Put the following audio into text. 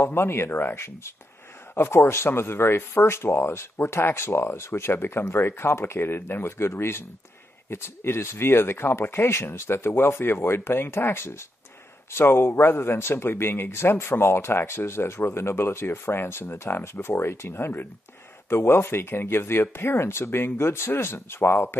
Money interactions. Of course, some of the very first laws were tax laws, which have become very complicated and with good reason. It is via the complications that the wealthy avoid paying taxes. So rather than simply being exempt from all taxes, as were the nobility of France in the times before 1800, the wealthy can give the appearance of being good citizens while